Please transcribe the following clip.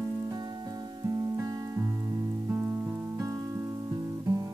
(no speech)